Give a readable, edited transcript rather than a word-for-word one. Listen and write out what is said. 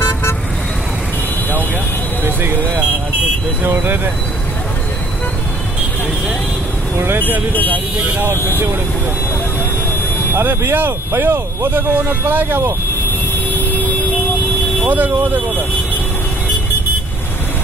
क्या हो गया? पैसे गिर गए। आज तो पैसे उड़ रहे थे, पैसे उड़ रहे थे, अभी तो गाड़ी से गिरा और पैसे उड़े पूरे। अरे भैया भैया वो देखो, वो नट पड़ा है क्या? वो देखो, वो देखो उधर।